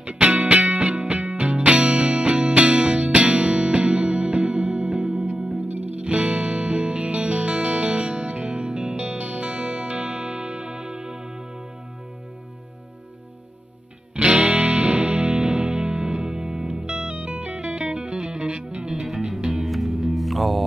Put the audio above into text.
อ๋อ